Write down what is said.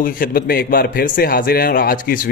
की खिदमत में एक बार फिर से हाजिर हैं और आज की इस।